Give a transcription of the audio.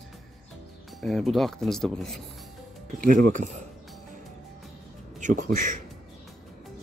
Bu da aklınızda bulunsun. Köklere bakın. Çok hoş.